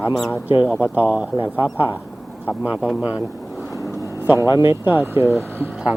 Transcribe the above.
มาเจออบตแหลมฟ้าผ่าขับมาประมาณ 200 เมตรก็เจอทาง